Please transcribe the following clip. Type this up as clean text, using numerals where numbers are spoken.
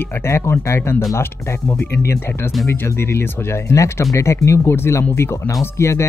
Attack on Titan the last attack movie Indian theatres में भी जल्दी रिलीज हो जाए। नेक्स्ट अपडेट है, new Godzilla movie को अनाउंस किया गया।